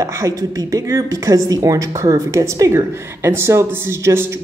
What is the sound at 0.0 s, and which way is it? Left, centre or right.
Speech, right.